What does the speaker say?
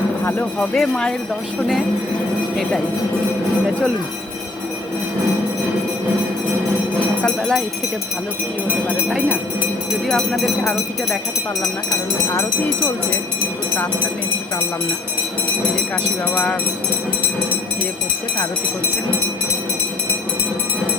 ভালো হবে মায়ের দর্শনে, এটাই। চলুন, সকালবেলা এর থেকে ভালো কী হতে পারে, তাই না? যদিও আপনাদেরকে আরতিটা দেখাতে পারলাম না, কারণ আরতিই চলছে, কিন্তু তাপটা নিতে পারলাম না। এই যে কাশী বাবা ইয়ে করছেন, আরতি করছেন।